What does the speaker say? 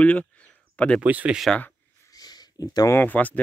Para depois fechar. Então é um alface.